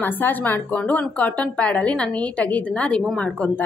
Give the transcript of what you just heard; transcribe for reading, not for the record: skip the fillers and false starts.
Massage ಮಾಡಿಕೊಂಡು ಒಂದು cotton ಪ್ಯಾಡಲ್ಲಿ ನಾನು ನೀಟಾಗಿ ಇದನ್ನು ರಿಮೂವ್ ಮಾಡ್ಕೊತಾ.